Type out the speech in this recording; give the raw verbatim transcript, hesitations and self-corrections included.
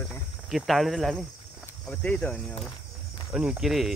के तानेर लाने? अब त्यही त हो नि अब। अनि के अरे।